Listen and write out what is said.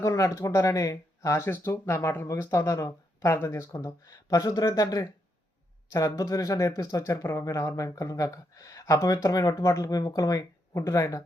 నడుచుకుంటారని ఆశిస్తూ నా మాటలు ముగిస్తా ఉన్నాను. ప్రార్థన చేసుకుందాం. పరిశుద్ధులైన తండ్రి, చాలా అద్భుతమైన విషయాలు నేర్పిస్తూ వచ్చారు ప్రభావ. మీ నామం మహిమ కలుగును గాక. అపవిత్రమైన వట్టి మాటలకు మేము ముక్కలమై ఉంటున్నాయన.